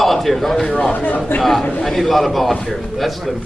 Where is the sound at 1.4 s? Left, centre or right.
Centre.